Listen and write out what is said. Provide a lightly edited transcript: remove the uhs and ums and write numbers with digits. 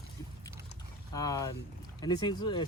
ఎన్ని సెంట్స్?